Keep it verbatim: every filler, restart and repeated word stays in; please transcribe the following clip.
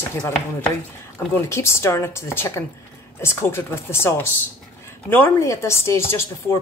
Basically what I'm going to do, I'm going to keep stirring it till the chicken is coated with the sauce. Normally at this stage, just before